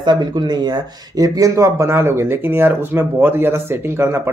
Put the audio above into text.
ऐसा बिल्कुल नहीं है। APN तो आप बना लोगे, लेकिन यार उसमें बहुत ही ज़्यादा सेटिंग करना पड़ता।